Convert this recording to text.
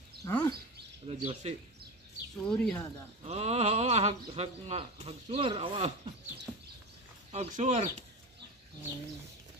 ها؟ هذا جوسي. سوري هذا. Oh, hag suar awal. Hag suar.